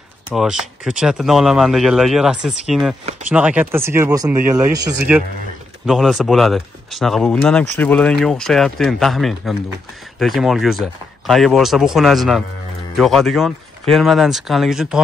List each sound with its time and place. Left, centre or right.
0.3 s speech: centre